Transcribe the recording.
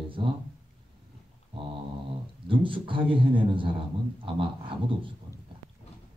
대해서 능숙하게 해내는 사람은 아마 아무도 없을 겁니다.